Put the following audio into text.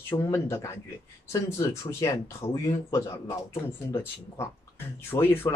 胸闷的感觉，甚至出现头晕或者脑中风的情况。所以说。